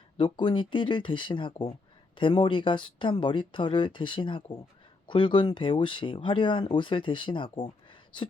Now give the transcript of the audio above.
노끈이 띠를 대신하고 대머리가 숱한 머리털을 대신하고 굵은 베옷이 화려한 옷을 대신하고.